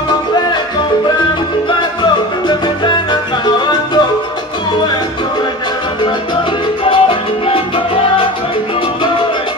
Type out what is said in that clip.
Ustedes compran un vaso que se me están acabando. Tú ves, yo me quiero Puerto Rico, vendiendo vasos.